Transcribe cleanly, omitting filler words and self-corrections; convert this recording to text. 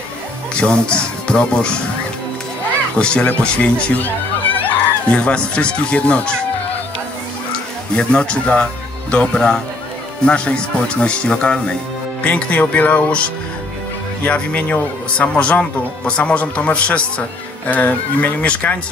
Ksiądz proboszcz w kościele poświęcił. Niech was wszystkich jednoczy. Jednoczy dla dobra naszej społeczności lokalnej. Piękny jubileusz. Ja w imieniu samorządu, bo samorząd to my wszyscy, w imieniu mieszkańców.